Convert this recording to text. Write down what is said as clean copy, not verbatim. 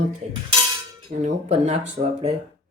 થઈ. અને ઉપર નાખશું આપણે.